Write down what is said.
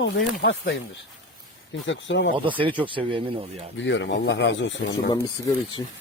O benim hastayımdır. Kimse kusura bakma. O da seni çok seviyor, emin ol yani. Biliyorum, Allah razı olsun ondan. Şuradan bir sigara içeyim.